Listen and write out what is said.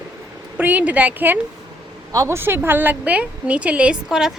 Print দেখেন, অবশ্যই ভাল লাগবে। নিচে লেস করা।